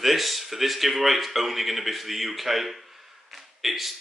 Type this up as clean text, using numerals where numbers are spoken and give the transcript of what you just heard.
For this giveaway, it's only going to be for the UK. It's